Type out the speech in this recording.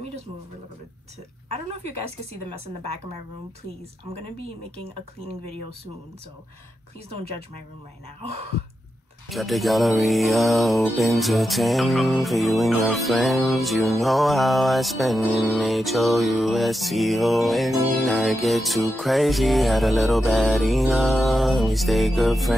Let me just move over a little bit to, I don't know if you guys can see the mess in the back of my room. Please, I'm gonna be making a cleaning video soon, so please don't judge my room right now. Kept the gallery open till 10 for you and your friends. You know how I spend in Houston. I get too crazy, had a little bad enough. We stay good friends.